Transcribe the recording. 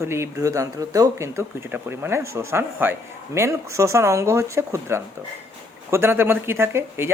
বৃহদান্ত্রতেও কিন্তু কিছুটা পরিমাণে শোষণ হয়। মেন শোষণ অঙ্গ হচ্ছে ক্ষুদ্রান্ত। ক্ষুদ্রান্তের মধ্যে কি থাকে? এই যে।